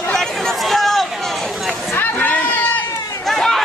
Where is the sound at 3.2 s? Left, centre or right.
Centre.